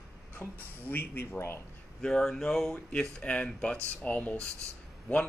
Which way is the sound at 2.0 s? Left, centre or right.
Centre.